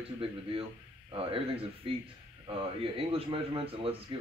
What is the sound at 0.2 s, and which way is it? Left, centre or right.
A man's voice, right.